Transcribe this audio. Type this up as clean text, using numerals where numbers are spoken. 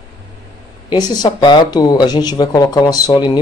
Esse sapato a gente vai colocar uma sola em